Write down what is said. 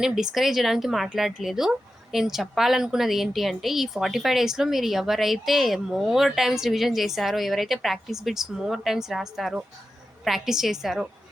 నేను డిస్కరేజ్ చేయడానికి మాట్లాడట్లేదు. నేను చెప్పాలనుకున్నది ఏంటి అంటే, ఈ 45 డేస్లో మీరు ఎవరైతే more times revision చేశారో, ఎవరైతే practice bits more times రాస్తారో, practice చేస్తారో.